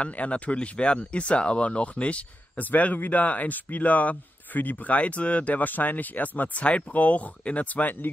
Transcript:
Kann er natürlich werden, ist er aber noch nicht. Es wäre wieder ein Spieler für die Breite, der wahrscheinlich erstmal Zeit braucht in der zweiten Liga.